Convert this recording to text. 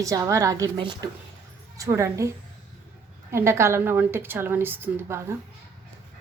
Java, రాగి melt చూడండి, ఎండాకాలంలో ఒంటికి చలవనిస్తుంది బాగా.